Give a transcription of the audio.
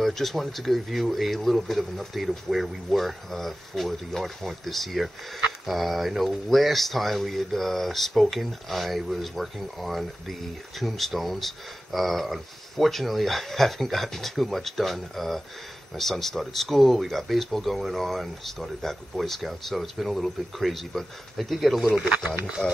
Just wanted to give you a little bit of an update of where we were for the Yardhaunt this year. I know last time we had spoken, I was working on the tombstones. Unfortunately, I haven't gotten too much done. My son started school, we got baseball going on, started back with Boy Scouts, so it's been a little bit crazy, but I did get a little bit done.